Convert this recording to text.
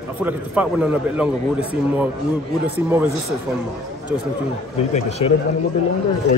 I feel like if the fight went on a bit longer, we would have seen more. We would have seen more resistance from Joe Smith Jr. Do you think it should have went a little bit longer, or